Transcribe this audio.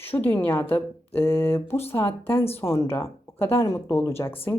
Şu dünyada bu saatten sonra o kadar mutlu olacaksın.